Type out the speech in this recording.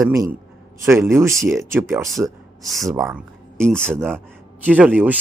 命，所以流血就表示死亡。因此呢，借着流。